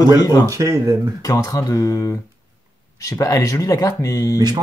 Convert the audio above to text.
Well, ok then. Qui est en train de. Je sais pas, elle est jolie la carte, mais. Mais je pense.